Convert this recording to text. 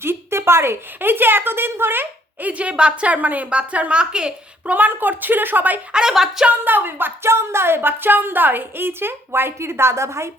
জিততে পারে। এই যে এতদিন ধরে এই যে বাচ্চার, মানে বাচ্চার মাকে প্রমাণ করছিল সবাই, আরে বাচ্চা on the way, বাচ্চা on the way, বাচ্চা on the way. এই যে ওয়াইটির দাদা ভাই।